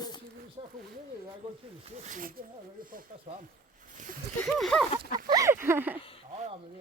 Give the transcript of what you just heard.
Civilisationen nu, jag går tjusig i skogen här och vi plockar svamp. Ja, men det.